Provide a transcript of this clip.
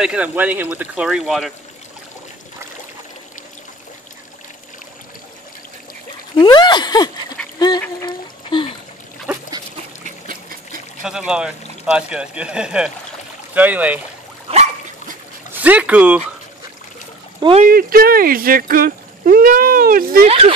Because I'm wetting him with the chlorine water. Tilt it lower. Oh, that's good, that's good. So anyway, Ziku! What are you doing, Ziku? No, Ziku!